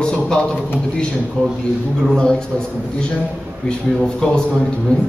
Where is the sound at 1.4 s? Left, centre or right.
Left.